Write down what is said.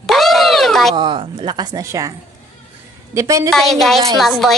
At nandito tayo Oh, malakas na siya. Depende sa inyo, guys. Mag-voice.